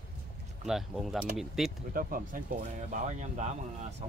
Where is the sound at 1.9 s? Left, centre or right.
Right.